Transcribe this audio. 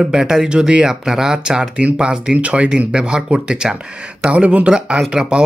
Battery যদি আপনারা 4 দিন, 5 দিন, 6 দিন ব্যবহার করতে চান, তাহলে বন্ধুরা আলট্রা পাওয়ার।